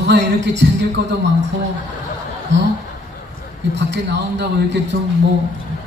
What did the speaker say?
뭐가 이렇게 챙길 것도 많고, 어? 이 밖에 나온다고 이렇게 좀 뭐.